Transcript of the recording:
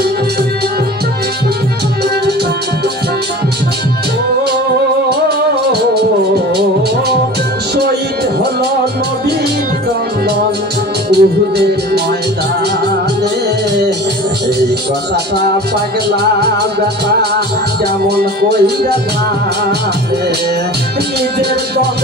ও শহীদ হলো নবীর নন্দন উহুদের ময়দানে। এই কথাটা পাগলা বেটা কেমন কইরা জানে? নিজের।